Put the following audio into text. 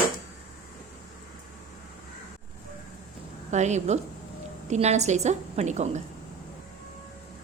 பாருங்கள், இவ்வளோ தின்னான ஸ்லைஸாக பண்ணிக்கோங்க.